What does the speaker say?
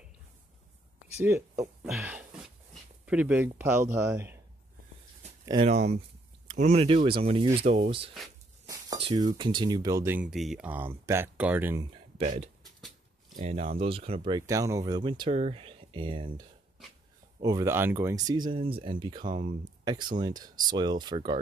You see it? Oh, pretty big, piled high. And what I'm going to do is I'm going to use those to continue building the back garden bed. And those are going to break down over the winter and over the ongoing seasons and become excellent soil for gardening.